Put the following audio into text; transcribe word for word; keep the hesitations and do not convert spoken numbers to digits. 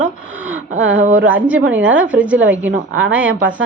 ஒரு அஞ்சு மணி நேரம் ஃப்ரிட்ஜில் வைக்கணும். ஆனால் என் பசங்க.